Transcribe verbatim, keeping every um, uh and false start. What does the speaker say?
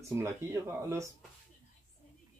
Zum Lackieren alles.